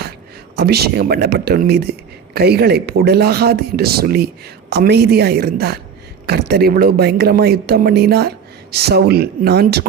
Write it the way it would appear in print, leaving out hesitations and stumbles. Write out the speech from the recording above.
அபிஷேகம் பண்ணப்பட்டவன் மீது கைகளை போடலாகாது என்று சொல்லி அமைதியாக இருந்தார். கர்த்தர் எவ்வளவு பயங்கரமாக யுத்தம் பண்ணினார். சவுல் 4.